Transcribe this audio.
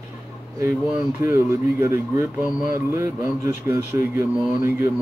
Hey, 1 2, if you got a grip on my lip, I'm just going to say good morning, good